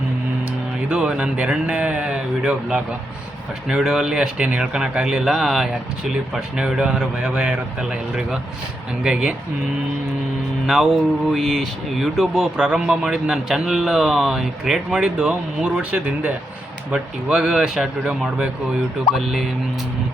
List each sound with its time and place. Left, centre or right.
0.9 s a man's voice: centre
11.3 s speech: centre
12.5 s a man's voice: centre